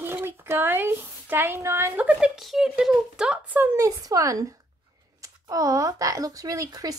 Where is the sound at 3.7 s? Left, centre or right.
Right.